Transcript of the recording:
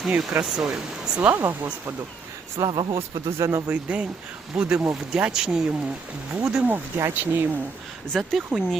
Красою. Слава Господу! Слава Господу за новий день! Будемо вдячні Йому, будемо вдячні Йому за тиху ніч.